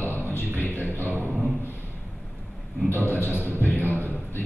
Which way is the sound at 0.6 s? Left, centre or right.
Left.